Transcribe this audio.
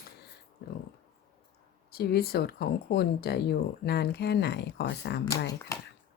ดู ชีวิตโสดของคุณจะอยู่นานแค่ไหนขอสามใบค่ะ